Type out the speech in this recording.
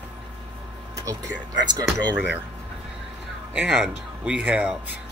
Okay, that's going to go over there. And we have